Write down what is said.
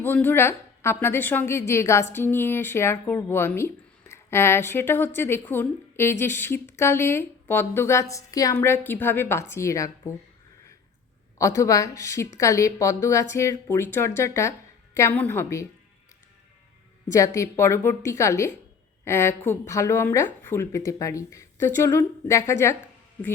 বন্ধুরা, আপনাদের সঙ্গে যে গাছটি নিয়ে শেয়ার করব আমি, সেটা হচ্ছে দেখুন, এই যে শীতকালে পদ্ম গাছকে আমরা কিভাবে বাঁচিয়ে রাখব অথবা শীতকালে পদ্ম গাছের পরিচর্যাটা কেমন হবে যাতে পরবর্তীকালে খুব ভালো আমরা ফুল পেতে পারি। তো চলুন দেখা যাক।